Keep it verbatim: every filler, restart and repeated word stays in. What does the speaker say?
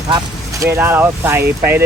ครับ เวลาเราใส่ไป